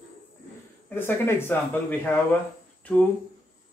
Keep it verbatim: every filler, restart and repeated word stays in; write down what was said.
In the second example, we have uh, two.